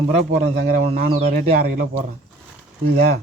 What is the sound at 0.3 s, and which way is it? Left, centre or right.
Speech, right.